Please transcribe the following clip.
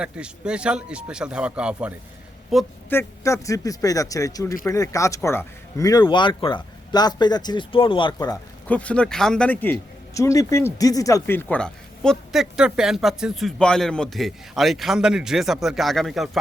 একটি special special ধামাকা অফারে প্রত্যেকটা থ্রি পিস পেয়ে যাচ্ছেন এই চুনরি প্রিন্টের কাজ করা, মিরর ওয়ার্ক করা, প্লাস পেয়ে যাচ্ছেন স্টোন ওয়ার্ক করা, খুব সুন্দর খানদানি কি চুনরি print, digital print করা। প্রত্যেকটা প্যান্ট পাচ্ছেন সুইচ বয়েলের মধ্যে। আর এই খানদানি ড্রেস আপনাদেরকে আগামীকাল।